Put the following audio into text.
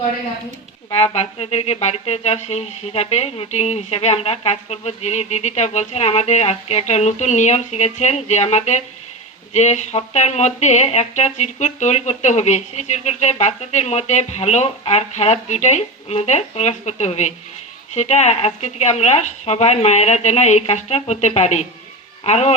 করেন আপনি। বা বাচ্চাদেরকে বাড়িতে যাওয়া সেই হিসাবে রুটিন হিসাবে আমরা কাজ করব। যিনি দিদিটা বলছেন আমাদের আজকে একটা নতুন নিয়ম শিখেছেন যে আমাদের যে সপ্তাহের মধ্যে একটা চিরকুট তৈরি করতে হবে, সেই চিরকুটটা বাচ্চাদের মধ্যে ভালো আর খারাপ দুটাই আমাদের প্রকাশ করতে হবে। সেটা আজকে থেকে আমরা সবাই মায়েরা যেন এই কাজটা করতে পারি। আরও।